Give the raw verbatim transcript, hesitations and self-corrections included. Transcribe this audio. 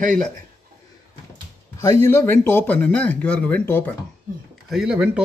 ஹையில் ஹையில் went open. என்ன இங்கே பாருங்க, வெண்ட் ஓப்பன், ஹையில் வெண்ட்.